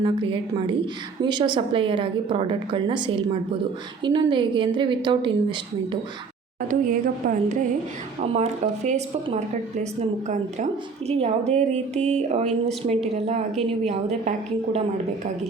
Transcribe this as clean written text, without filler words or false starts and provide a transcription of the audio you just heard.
Create ಮಾಡಿ Meesho supplier ಆಗಿ ಪ್ರಾಡಕ್ಟ್ಗಳನ್ನ sale ಮಾಡ್ಬೋದು. ಇನ್ನೊಂದು ಹೇಗೆ ಅಂದರೆ ವಿತೌಟ್ ಇನ್ವೆಸ್ಟ್ಮೆಂಟು. ಅದು ಹೇಗಪ್ಪ ಅಂದರೆ ಫೇಸ್ಬುಕ್ ಮಾರ್ಕೆಟ್ ಪ್ಲೇಸ್ನ ಮುಖಾಂತರ. ಇಲ್ಲಿ ಯಾವುದೇ ರೀತಿ ಇನ್ವೆಸ್ಟ್ಮೆಂಟ್ ಇರಲ್ಲ, ಹಾಗೆ ನೀವು ಯಾವುದೇ ಪ್ಯಾಕಿಂಗ್ ಕೂಡ ಮಾಡಬೇಕಾಗಿಲ್ಲ.